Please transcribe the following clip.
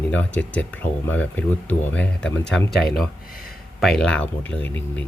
นี่เนาะ77โผล่มาแบบไม่รู้ตัวแม่แต่มันช้ำใจเนาะ ไปลาวหมดเลย11